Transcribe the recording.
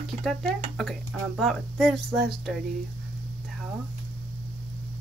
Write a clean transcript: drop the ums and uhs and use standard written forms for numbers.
Keep that there. Okay, I'm gonna blot with this less dirty towel.